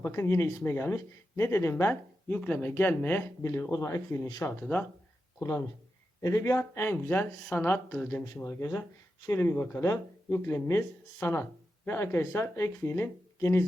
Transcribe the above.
Bakın yine isme gelmiş. Ne dedim ben? Yükleme gelmeyebilir. O zaman ek fiilin şartı da kullanılmış. Edebiyat en güzel sanattır demişim arkadaşlar. Şöyle bir bakalım. Yüklemimiz sanat. Ve arkadaşlar ek fiilin geniş.